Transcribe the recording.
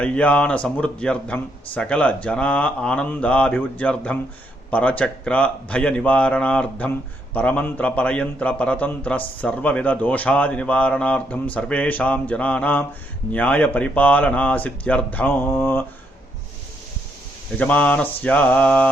కళ్యాణ సమృద్ధ్యర్థం సకల జనా ఆనందాభివృద్ధ్యర్థం పరచక్ర భయ నివారణార్థం పరమంత్ర పరయంత్ర పరతంత్ర సర్వవిధ దోషాది నివారణార్థం సర్వేషాం జనానాం న్యాయ పరిపాలనా సిద్ధ్యర్థం యజమానస్య.